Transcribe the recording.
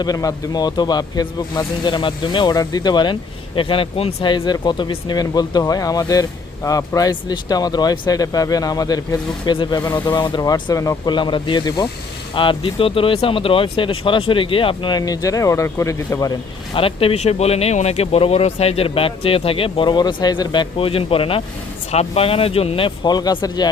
মাধ্যমে অথবা ফেসবুক মেসেঞ্জারের মাধ্যমে অর্ডার দিতে পারেন। এখানে কোন সাইজের কত পিস নেবেন বলতে হয়। আমাদের প্রাইস লিস্টটা আমাদের ওয়েবসাইটে পাবেন, আমাদের ফেসবুক পেজে পাবেন, অথবা আমাদের হোয়াটসঅ্যাপে নক করলে আমরা দিয়ে দিব। আর দ্বিতীয়ত রয়েছে আমাদের ওয়েবসাইটে সরাসরি গিয়ে আপনারা নিজেরাই অর্ডার করে দিতে পারেন। আর একটা বিষয় বলে নেই, ওনাকে বড় বড় সাইজের ব্যাগ চেয়ে থাকে। বড় বড় সাইজের ব্যাগ প্রয়োজন পড়ে না। ছাদ বাগানের জন্য ফল গাছের যে